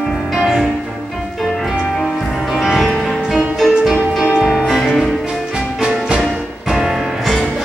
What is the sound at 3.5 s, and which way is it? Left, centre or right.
Music, centre.